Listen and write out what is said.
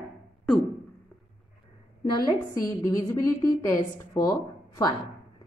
2. Now let's see divisibility test for 5.